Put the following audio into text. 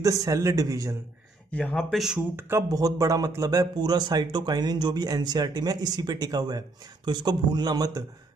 Cell division. यहाँ पे shoot का बहुत बड़ा मतलब है, पूरा साइटोकाइनिन जो भी एनसीईआरटी में इसी पे टिका हुआ है, तो इसको भूलना मत।